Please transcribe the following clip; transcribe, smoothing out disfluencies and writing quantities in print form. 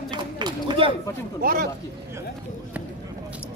Kuja.